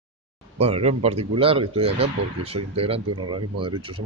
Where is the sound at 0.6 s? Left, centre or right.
Centre.